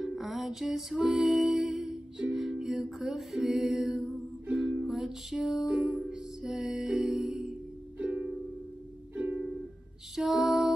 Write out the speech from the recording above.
I just wish you could feel what you say. So.